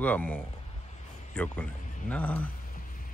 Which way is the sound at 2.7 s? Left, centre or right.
Left.